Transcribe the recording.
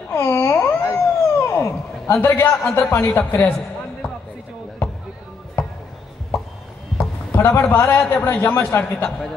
اندر گیا، اندر پانی ٹپک رہیا سی۔ فٹافٹ باہر آیا تے اپنا یاما سٹارٹ کیتا۔